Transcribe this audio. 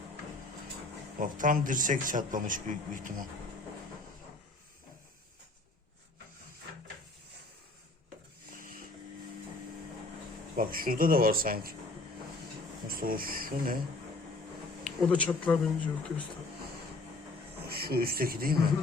Bak tam dirsek çatlamış büyük bir ihtimal. Bak şurada da var sanki. Mustafa şu ne? O da çatlağa benziyor Oktay Usta. Şu üstteki değil mi?